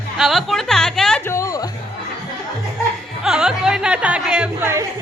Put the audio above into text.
હવે કોણ થાકે જોવું, હવે કોઈ ના થાકે એમ કોઈ.